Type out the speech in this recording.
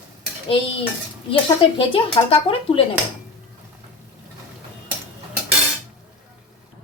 এই ইয়ের সাথে ভেজে হালকা করে তুলে নেব।